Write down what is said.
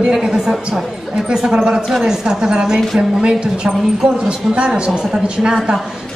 Dire che questa collaborazione è stata veramente un momento, diciamo, un incontro spontaneo. Sono stata avvicinata